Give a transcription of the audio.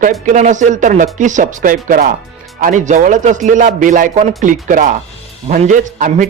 Subscribe केलं नसेल तर नक्की सबस्क्राईब करा आणि जवळच असलेला bell icon click करा, म्हणजेच आम्ही.